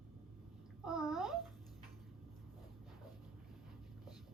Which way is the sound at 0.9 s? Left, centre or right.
Centre.